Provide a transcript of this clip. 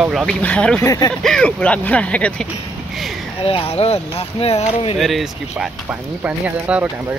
Vlog ही बना रहा हूँ, व्लॉग बना रहे थे। अरे यार लाख में यार मेरे। अरे इसकी पानी पानी आ जा रहा है कैमरा।